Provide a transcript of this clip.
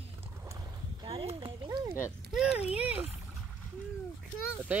Got it, baby? Yes. Yes. Ate.